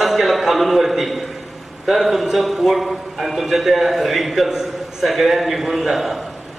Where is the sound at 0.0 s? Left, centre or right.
Centre.